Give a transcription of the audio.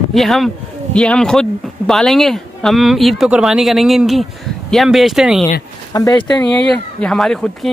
ये हम खुद पालेंगे, हम ईद पे कुर्बानी करेंगे इनकी। ये हम बेचते नहीं हैं, हम बेचते नहीं हैं, ये हमारी खुद की।